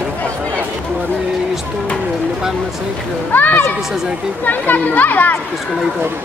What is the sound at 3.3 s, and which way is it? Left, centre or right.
Speech, left.